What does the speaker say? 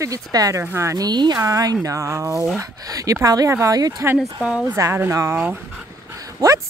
It gets better, honey. I know. You probably have all your tennis balls out and all. What's